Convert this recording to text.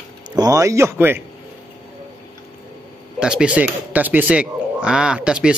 Oh iya kowe. Tes fisik, tes fisik. Ah, tes fisik.